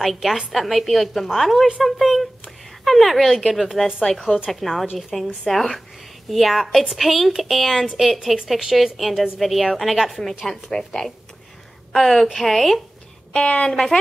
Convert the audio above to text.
I guess that might be like the model or something. I'm not really good with this like whole technology thing, so yeah. It's pink and it takes pictures and does video, and I got it for my 10th birthday. Okay, and my